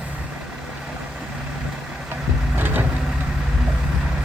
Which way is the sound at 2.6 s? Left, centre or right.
Right.